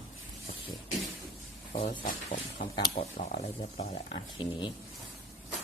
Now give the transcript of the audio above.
โอเค โทรศัพท์ผมทำการปลดล็อกอะไรเรียบร้อยแล้วอ่ะทีนี้